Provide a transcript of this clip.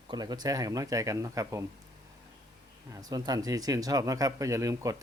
กดไลค์กดแชร์ให้กำลังใจกันนะครับผม ส่วนท่านที่ชื่นชอบนะครับ ก็อย่าลืมกด